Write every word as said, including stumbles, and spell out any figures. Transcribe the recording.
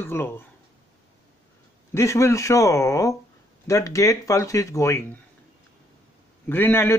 Glow. This will show that gate pulse is going. Green L E